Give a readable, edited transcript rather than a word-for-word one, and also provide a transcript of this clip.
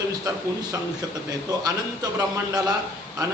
विस्तार कोणीच सांगू शकत नाही. तो अनंत ब्रह्मांडाला.